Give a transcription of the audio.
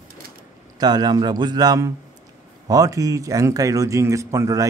তাহলে আমরা বুঝলাম what is ankylosing spondylitis.